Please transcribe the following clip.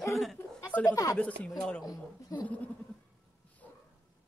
Você levanta a cabeça assim, melhor.